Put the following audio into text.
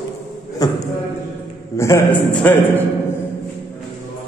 Wer ist ein zweites?